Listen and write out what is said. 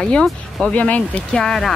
Ovviamente Chiara.